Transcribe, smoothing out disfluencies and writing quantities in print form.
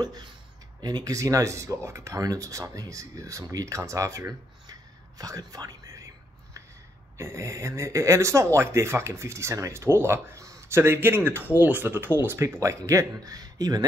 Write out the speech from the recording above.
And because he knows he's got like opponents or something, he's some weird cunts after him. Fucking funny movie. And it's not like they're fucking 50 centimeters taller. So they're getting the tallest of the tallest people they can get, and even